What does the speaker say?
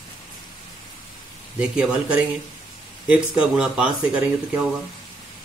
देखिए अब हल करेंगे, x का गुणा 5 से करेंगे तो क्या होगा?